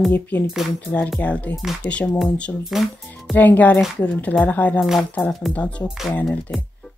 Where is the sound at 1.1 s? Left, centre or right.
Left.